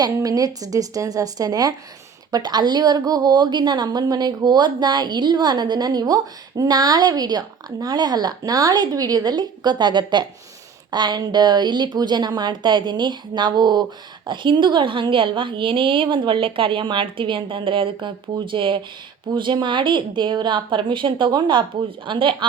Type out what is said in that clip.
10 minutes distance ಅಷ್ಟೇ. But ಅಲ್ಲಿವರೆಗೂ ಹೋಗಿ ನಾನು ಅಮ್ಮನ ಮನೆಗೆ ಹೋದ್ನಾ ಇಲ್ವಾ ಅನ್ನೋದನ್ನು ನೀವು ನಾಳೆ ವೀಡಿಯೋ, ನಾಳೆ ಅಲ್ಲ, ನಾಳೆದು ವೀಡಿಯೋದಲ್ಲಿ ಗೊತ್ತಾಗತ್ತೆ. ಆ್ಯಂಡ್ ಇಲ್ಲಿ ಪೂಜೆನ ಮಾಡ್ತಾಯಿದ್ದೀನಿ. ನಾವು ಹಿಂದೂಗಳು ಹಾಗೆ ಅಲ್ವಾ, ಏನೇ ಒಂದು ಒಳ್ಳೆ ಕಾರ್ಯ ಮಾಡ್ತೀವಿ ಅಂತಂದರೆ ಅದಕ್ಕೆ ಪೂಜೆ ಮಾಡಿ ದೇವರ ಪರ್ಮಿಷನ್ ತೊಗೊಂಡು ಆ ಪೂಜೆ ಅಂದರೆ.